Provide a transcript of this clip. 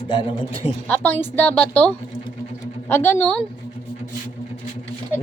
Isda naman to eh. Ah, pang isda ba to? Ah, ganun?